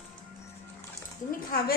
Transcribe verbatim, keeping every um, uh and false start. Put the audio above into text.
তুমি খাবে।